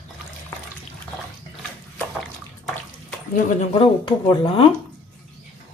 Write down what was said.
இன்னும் கொஞ்சம் கூட உப்பு போடலாம்.